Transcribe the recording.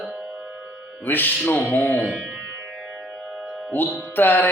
விஷ்ணுஹு. உத்தரே.